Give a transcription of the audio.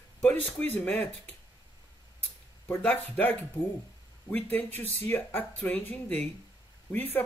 Per SqueezeMetrics, per dark pool, we tend to see a trending day with a